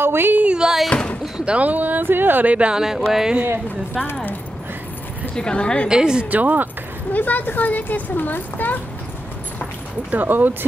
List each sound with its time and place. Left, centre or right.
0.0 s music: right
0.8 s slam: left
1.4 s speech: right
2.5 s speech: right
2.8 s music: centre
4.0 s speech: left
5.3 s speech: centre
5.9 s music: centre
6.3 s speech: right
7.1 s speech: left
10.1 s speech: right